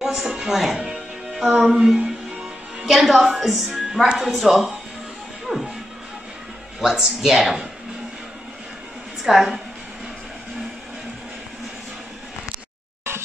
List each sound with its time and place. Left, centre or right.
0.0 s speech: centre
0.8 s music: centre
1.7 s a woman's voice: centre
5.5 s music: centre
6.8 s speech: centre
9.2 s a woman's voice: centre